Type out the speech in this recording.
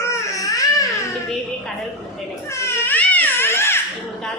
ரெண்டு பேபியே கடவுள் கொடுத்த எனக்கு பெரிய gift போல. இவங்களுக்காக.